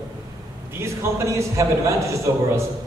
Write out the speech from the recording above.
These companies have advantages over us.